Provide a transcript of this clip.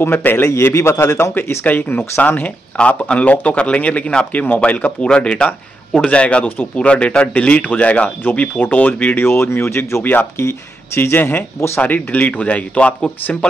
मैं पहले ये भी बता देता हूँ कि इसका एक नुकसान है, आप अनलॉक तो कर लेंगे लेकिन आपके मोबाइल का पूरा डेटा उड़ जाएगा दोस्तों, पूरा डेटा डिलीट हो जाएगा। जो भी photos, videos, music, जो भी आपकी चीज़ें हैं वो सारी डिलीट हो जाएगी। तो आपको सिंपल